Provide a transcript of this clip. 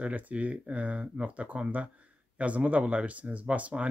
Söyletv.com'da yazımı da bulabilirsiniz. Basma.